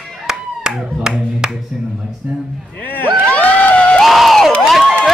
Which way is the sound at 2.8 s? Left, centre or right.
Left.